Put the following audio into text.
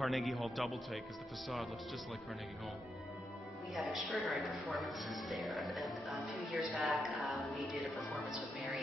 Carnegie Hall Doubletake, because the facade looks just like Carnegie Hall. We have extraordinary performances there. A few years back, we did a performance with Mary.